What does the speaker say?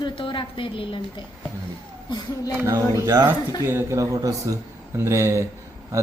ತೋರಾಗ್ತಾ ಇರ್ಲಿಲ್ಲಂತೆ. ಇಲ್ಲೆಲ್ಲ. ನಾವು ಜಾಸ್ತಿ ಕೆಲವು ಫೋಟೋಸ್ ಅಂದ್ರೆ.